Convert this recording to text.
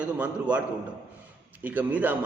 ఏదో మందులు వాడుతూ ఉంటాం. ఇక మీద.